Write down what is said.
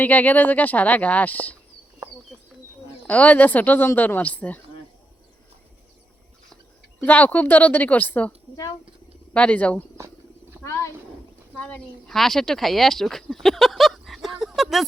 কাকের জায়গা সারা ঘাস। ওই যে ছোট জন দৌড় মারছে। যাও, খুব দৌড়াদৌড়ি করছো, বাড়ি যাও। হাঁস একটু খাইয়ে আসুক।